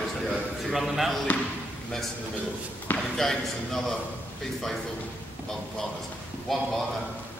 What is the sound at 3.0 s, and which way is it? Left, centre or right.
Speech, centre.